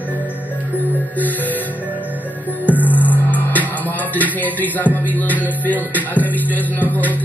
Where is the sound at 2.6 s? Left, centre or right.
Left.